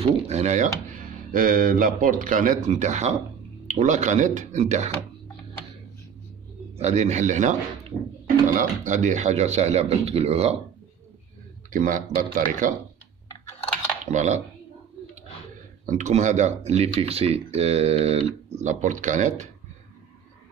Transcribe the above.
هنايا la porte-canette نتاعها و la canette نتاعها. غادي نحل هنا، voilà، هذه حاجة سهلة باش تقلعوها كما بهذه الطريقة. Voilà، عندكم هذا اللي fixé la porte-canette.